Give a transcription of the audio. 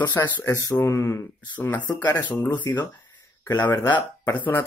Es un azúcar, es un glúcido, que la verdad parece una